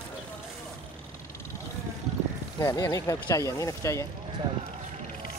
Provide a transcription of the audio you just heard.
នេះនៅខ្ចីនេះនៅខ្ចីហ៎។